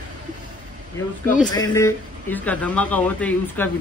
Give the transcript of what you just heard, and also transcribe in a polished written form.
ये उसका फ्रेंड है, इसका धमाका होते ही उसका भी।